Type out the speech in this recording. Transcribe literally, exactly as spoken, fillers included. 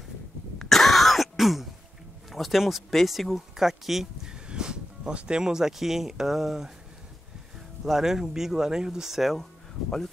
Nós temos pêssego, caqui. Nós temos aqui uh, laranja umbigo, laranja do céu. Olha o